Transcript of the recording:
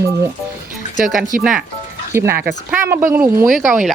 หมู เจอกันคลิปหน้า คลิปหน้าก็สิพามาเบิ่งลูกหมูคือเก่านี่ล่ะ